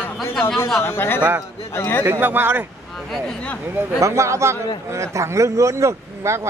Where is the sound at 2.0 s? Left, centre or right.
Right.